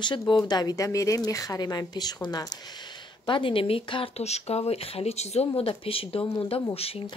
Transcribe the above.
Шуд, бо давида мерем, мехарем ам пешхона. Баъд инеми картошкаву хеле чизо мо дар пеши дом монда мошин.